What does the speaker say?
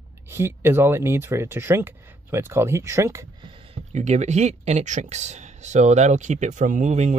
Heat is all it needs for it to shrink. So it's called heat shrink. You give it heat and it shrinks. So that'll keep it from moving.